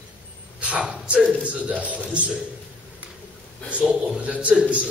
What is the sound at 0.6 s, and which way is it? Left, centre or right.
A man's voice, right.